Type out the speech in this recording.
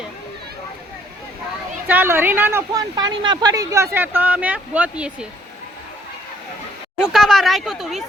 ચાલો, રીનાનો ફોન પાણીમાં પડી ગયો છે તો અમે ગોતીએ છીએ. ફૂકાવા રાખ્યું તું 20.